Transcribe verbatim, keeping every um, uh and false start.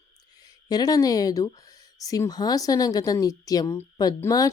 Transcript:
ಎರಡನೆಯದು ಸಿಂಹಾಸನಗತ ನಿತ್ಯಂ ಪದ್ಮಾ.